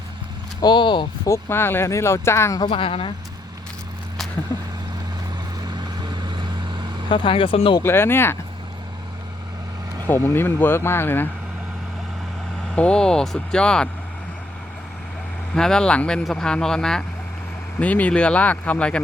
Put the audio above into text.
โอ้ ฟลุกมากเลยอันนี้เราจ้างเขามานะ ถ้าทางจะสนุกเลยนะเนี่ยโหมุมนี้มัน work มากเลยนะ โอ้ สุดยอด นะด้านหลังเป็นสะพานมรณะ นี่มีเรือลากทำอะไรกัน